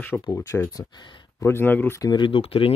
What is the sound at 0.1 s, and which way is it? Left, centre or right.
Speech, left.